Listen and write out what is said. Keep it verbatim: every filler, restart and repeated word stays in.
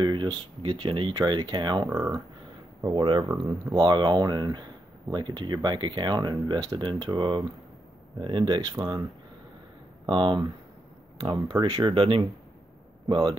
Just get you an E-Trade account or or whatever and log on and link it to your bank account and invest it into a, an index fund. Um, I'm pretty sure it doesn't even, well, it